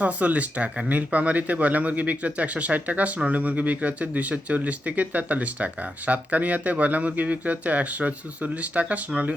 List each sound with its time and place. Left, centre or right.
0.0 s speech: right